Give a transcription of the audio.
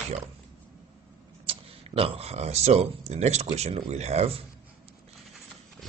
Here. Now, so the next question we'll have.